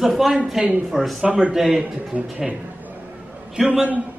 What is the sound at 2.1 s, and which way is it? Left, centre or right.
Speech, right.